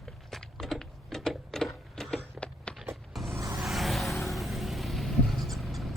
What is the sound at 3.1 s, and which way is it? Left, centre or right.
Vehicle, centre.